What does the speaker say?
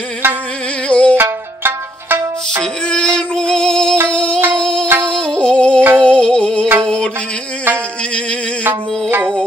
よしのりも。